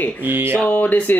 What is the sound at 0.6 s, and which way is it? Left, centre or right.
Speech, left.